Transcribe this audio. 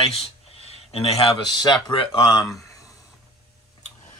Nice. And they have a separate